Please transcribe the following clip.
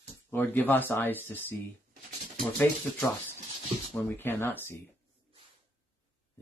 Lord, give us eyes to see, or faith to trust when we cannot see.